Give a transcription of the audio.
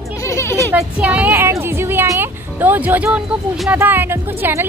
बच्चे आए हैं एंड जीजू भी आए हैं, तो जो जो उनको पूछना था एंड उनको चैनल।